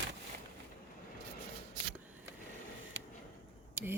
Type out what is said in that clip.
네.